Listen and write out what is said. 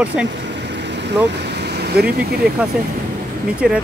लोग गरीबी की रेखा से नीचे रहते।